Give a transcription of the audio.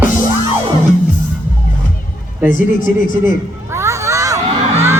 Dai sidik, sidik, sidik.